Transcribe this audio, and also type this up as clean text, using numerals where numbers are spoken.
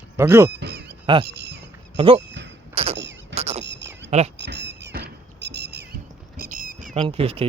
ભગરો, હા ભગો, હાલે કન્ફ્યુઝ થઈ.